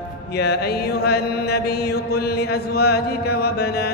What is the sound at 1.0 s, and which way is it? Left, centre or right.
Chant, left.